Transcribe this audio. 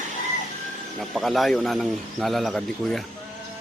Napakalayo na ng nalalakad ni Kuya.